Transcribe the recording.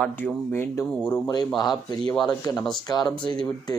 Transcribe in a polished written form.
மீண்டும் ஒருமுறை மகா பெரியவாளுக்கு நமஸ்காரம் செய்துவிட்டு.